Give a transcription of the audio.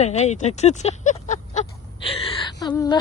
হ্যাঁ, এটা একটা আল্লাহ।